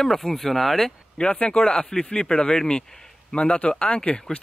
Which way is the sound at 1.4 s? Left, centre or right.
Left.